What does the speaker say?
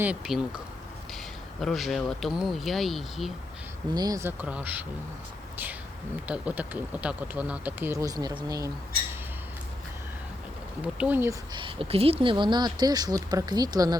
Пінк рожева, тому я її не закрашую. Отак от вона, такий розмір в неї бутонів. Квітне вона теж от проквітла на.